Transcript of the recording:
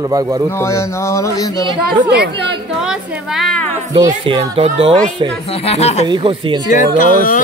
Va el guaruto. No, yo no, solo viéndolo. 212 va. 212. Y usted dijo 112.